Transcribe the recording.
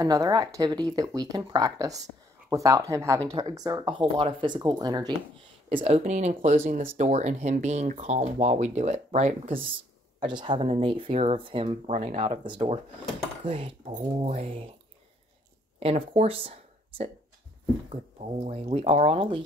Another activity that we can practice without him having to exert a whole lot of physical energy is opening and closing this door and him being calm while we do it, right? Because I just have an innate fear of him running out of this door. Good boy. And of course, sit. Good boy. We are on a leash.